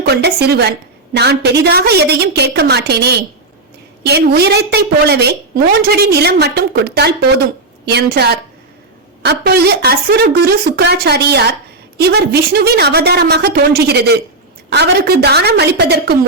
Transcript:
கொண்ட சிறுவன், நான் பெரிதாக எதையும் கேட்க மாட்டேனே, என் உயரத்தை போலவே 3 அடி நிலம் மட்டும் கொடுத்தால் போதும் என்றார். அப்பொழுது அசுர குரு சுக்ராச்சாரியார், இவர் விஷ்ணுவின் அவதாரமாக தோன்றுகிறது, அவருக்கு தானம் அளிப்பதற்கு